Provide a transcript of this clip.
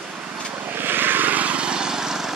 (no speech)